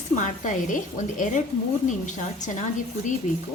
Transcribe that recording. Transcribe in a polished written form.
ಮಾಡ್ತಾ ಇರಿ. ಒಂದು 2-3 ನಿಮಿಷ ಚೆನ್ನಾಗಿ ಕುದಿಬೇಕು.